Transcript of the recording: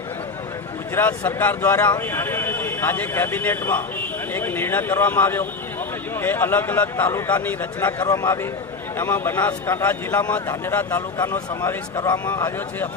ગુજરાત સરકાર દ્વારા આજે કેબિનેટમાં એક નિર્ણય કરવામાં આવ્યો કે અલગ અલગ તાલુકાની રચના કરવામાં આવી. એમાં બનાસકાંઠા જિલ્લામાં ધાનેરા તાલુકાનો સમાવેશ કરવામાં આવ્યો છે.